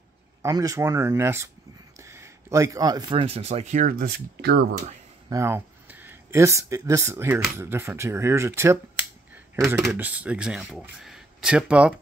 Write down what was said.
I'm just wondering this, like, for instance, like here, this Gerber. Now, here's the difference here. Here's a tip. Here's a good example. Tip up.